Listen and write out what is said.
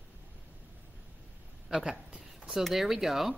Okay, so there we go.